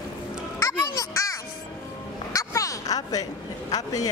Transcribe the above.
Open your eyes. Open. Open. Open.